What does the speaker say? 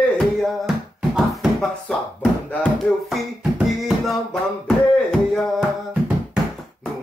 Afirma sua banda, meu filho, que não bambeia.